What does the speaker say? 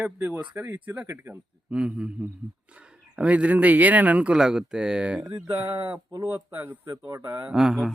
ಸೇಫ್ಟಿಗೋಸ್ಕರ ಈ ಚೀಲ ಕಟ್ಕೊಂತೀವಿ. ಹ್ಞೂ ಹ್ಞೂ ಹ್ಞೂ ಹ್ಞೂ ಆಮೇಲೆ ಇದರಿಂದ ಏನೇನು ಅನುಕೂಲ ಆಗುತ್ತೆ? ಇದರಿಂದ ಫಲವತ್ತಾಗುತ್ತೆ ತೋಟ. ಹಾಂ ಹಾಂ.